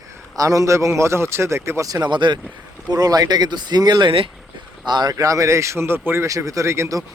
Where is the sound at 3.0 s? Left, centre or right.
Right.